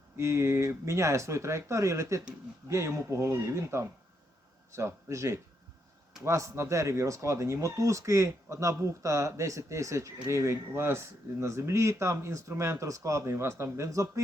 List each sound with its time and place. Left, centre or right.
0.2 s speech: right